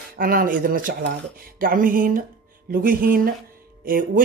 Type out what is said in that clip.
Anaana idinla jeclaaday gacmihiina, lugihiina.